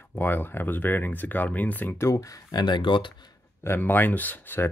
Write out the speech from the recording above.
while I was wearing the Garmin Instinct 2, and I got a minus